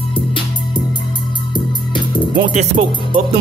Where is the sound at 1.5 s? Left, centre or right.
Centre.